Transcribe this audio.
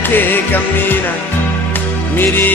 Che cammina mi.